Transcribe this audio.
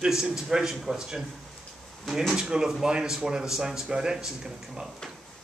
This integration question, the integral of minus 1 over sine squared x is going to come up.